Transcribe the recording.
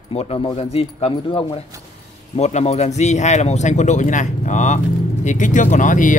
Một là màu dàn di, cầm cái túi hông vào đây. Một là màu dàn di, hai là màu xanh quân đội như này. Đó. Thì kích thước của nó thì